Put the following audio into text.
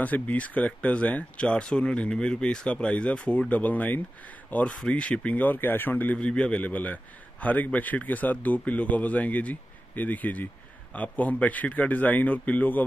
से 20 करेक्टर्स हैं। 499 रुपये इसका प्राइस है, 499, और फ्री शिपिंग है और cash on delivery भी अवेलेबल है। हर एक बेडशीट के साथ 2 पिल्लो कवर्स आएंगे जी। ये देखिए जी, आपको हम बेडशीट का डिज़ाइन और पिल्लो कवर।